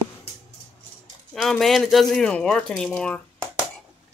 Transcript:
Oh man, it doesn't even work anymore.